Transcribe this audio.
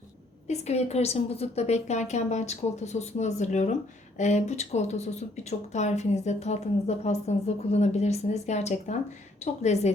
Bisküvi karışımı buzlukta beklerken ben çikolata sosunu hazırlıyorum. Bu çikolata sosu birçok tarifinizde, tatlınızda, pastanızda kullanabilirsiniz. Gerçekten çok lezzetli.